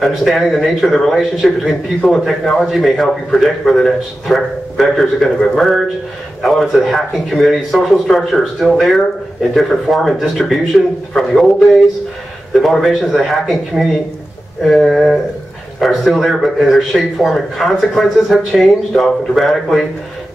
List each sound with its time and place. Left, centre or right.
0.0 s a man's voice: centre